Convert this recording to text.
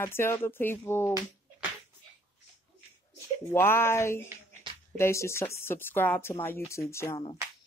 Tell the people why they should subscribe to my YouTube channel.